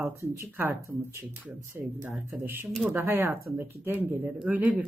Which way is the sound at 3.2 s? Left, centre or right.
Right.